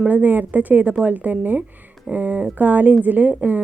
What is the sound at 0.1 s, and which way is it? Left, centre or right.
A woman's voice, right.